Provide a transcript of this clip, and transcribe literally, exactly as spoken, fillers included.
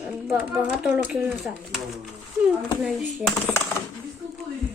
Ба- Багато років назад. Ну, погнали следующий.